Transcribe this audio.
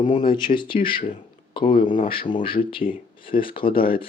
Тому найчастіше, коли в нашому житті все складається.